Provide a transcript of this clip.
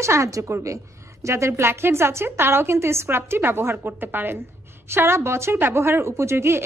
সাহায্য করবে। যাদের ব্ল্যাকহেডস আছে তারাও কিন্তু স্ক্রাবটি ব্যবহার করতে পারেন। সারা বছর ব্যবহারের উপযোগী।